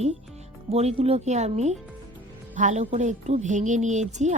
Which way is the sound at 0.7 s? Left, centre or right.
Centre.